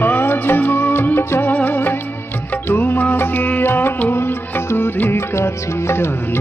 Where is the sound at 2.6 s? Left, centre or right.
Left.